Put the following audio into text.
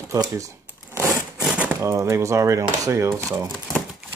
Puppies. They was already on sale, so.